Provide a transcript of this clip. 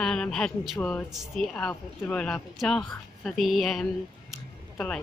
And I'm heading towards the Royal Albert Dock for the light.